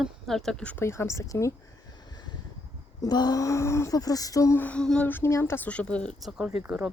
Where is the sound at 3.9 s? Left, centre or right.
Left.